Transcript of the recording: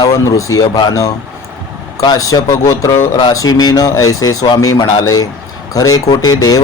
नृसिंह भान. काश्यप गोत्र राशी मीन ऐसे स्वामी म्हणाले. खरे खोटे देव.